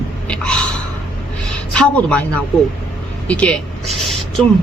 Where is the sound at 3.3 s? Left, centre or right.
Centre.